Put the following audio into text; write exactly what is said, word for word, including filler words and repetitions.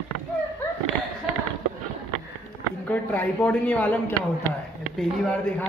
इनको ट्राइपॉड ही नहीं मालूम क्या होता है, पहली बार देखा।